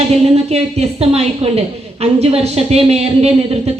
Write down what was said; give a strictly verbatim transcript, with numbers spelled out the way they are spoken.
അതിൽ നിന്നൊക്കെ വ്യത്യസ്തമായിക്കൊണ്ട് അഞ്ചു വർഷത്തെ മേയറിന്റെ നേതൃത്വത്തിൽ.